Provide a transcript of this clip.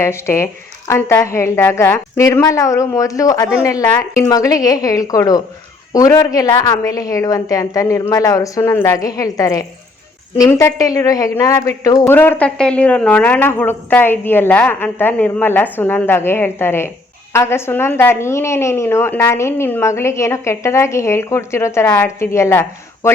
ಅಷ್ಟೇ ಅಂತ ಹೇಳಿದಾಗ ನಿರ್ಮಲಾ ಅವರು ಮೊದಲು ಅದನ್ನೆಲ್ಲ ನಿನ್ನ ಮಗಳಿಗೆ ಹೇಳ್ಕೊಡು, ಊರವ್ರಿಗೆಲ್ಲ ಆಮೇಲೆ ಹೇಳುವಂತೆ ಅಂತ ನಿರ್ಮಲಾ ಅವರು ಸುನಂದಾಗೆ ಹೇಳ್ತಾರೆ. ನಿಮ್ಮ ತಟ್ಟೆಯಲ್ಲಿರೋ ಹೆಗ್ಣನ ಬಿಟ್ಟು ಊರವ್ರ ತಟ್ಟೆಯಲ್ಲಿರೋ ನೊಣನ ಹುಡುಕ್ತಾ ಇದೆಯಲ್ಲ ಅಂತ ನಿರ್ಮಲಾ ಸುನಂದಾಗೆ ಹೇಳ್ತಾರೆ. ಆಗ ಸುನಂದ, ನೀನೇನೆ ನೀನು, ನಾನೇನು ನಿನ್ನ ಮಗಳಿಗೇನೋ ಕೆಟ್ಟದಾಗಿ ಹೇಳ್ಕೊಡ್ತಿರೋ ಥರ ಆಡ್ತಿದ್ಯಲ್ಲ.